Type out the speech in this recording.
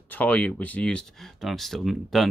Toy was used, don't know if it's still done.